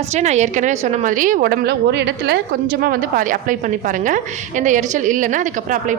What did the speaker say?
First நான் ஏற்கனவே சொன்ன மாதிரி உடம்புல ஒரு இடத்துல கொஞ்சமாக வந்து பாதி அப்ளை பண்ணி பாருங்கள். எந்த எரிச்சல் இல்லைன்னா அதுக்கப்புறம் அப்ளை.